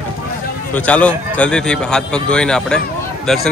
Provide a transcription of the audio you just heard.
તો ચાલો જલ્દીથી હાથ પગ ધોઈને આપણે દર્શન.